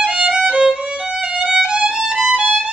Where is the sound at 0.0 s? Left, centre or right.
Right.